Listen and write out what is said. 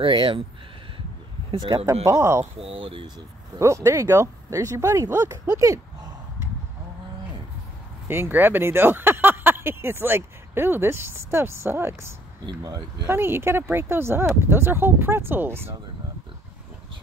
Him. Who's got the ball? Qualities of pretzel. Oh, there you go. There's your buddy. Look, look it. All right. He didn't grab any though. He's like, ooh, this stuff sucks. He might, yeah. Honey, you gotta break those up. Those are whole pretzels. No, they're not. They're